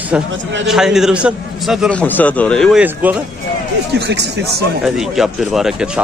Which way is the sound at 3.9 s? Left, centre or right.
Right.